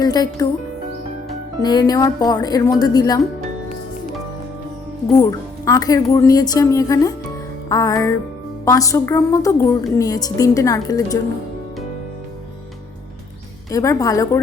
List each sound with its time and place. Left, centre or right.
0.0 s speech: centre
1.6 s speech: centre
5.1 s speech: centre
13.7 s speech: centre